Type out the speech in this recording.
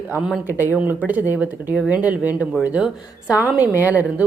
அம்மன் கிட்டேயோ உங்களுக்கு பிடிச்ச தெய்வத்துக்கிட்டேயோ வேண்டல் வேண்டும் பொழுது சாமி மேலேருந்து